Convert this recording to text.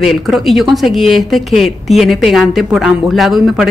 Velcro y yo conseguí este que tiene pegante por ambos lados y me parece